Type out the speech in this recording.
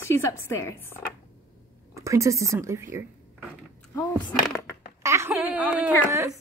She's upstairs. The princess doesn't live here. Oh, snap. All the characters.